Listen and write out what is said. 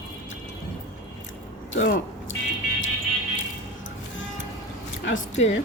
তো আজকে।